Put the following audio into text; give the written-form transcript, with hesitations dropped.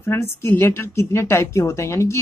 Friends कि letter कितने type के होते हैं, यानी कि।